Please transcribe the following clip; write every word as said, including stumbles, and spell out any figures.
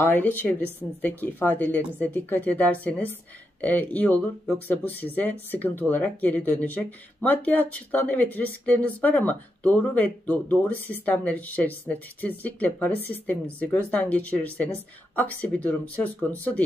Aile çevresinizdeki ifadelerinize dikkat ederseniz e, iyi olur. Yoksa bu size sıkıntı olarak geri dönecek. Maddi açıdan evet riskleriniz var ama doğru ve do- doğru sistemler içerisinde titizlikle para sisteminizi gözden geçirirseniz aksi bir durum söz konusu değil.